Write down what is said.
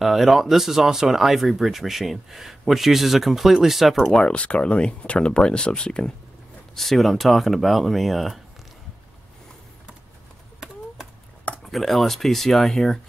This is also an Ivory Bridge machine, which uses a completely separate wireless card. Let me turn the brightness up so you can see what I'm talking about. Let me go to LSPCI here.